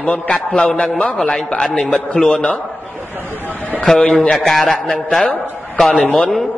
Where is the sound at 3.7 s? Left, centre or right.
Left.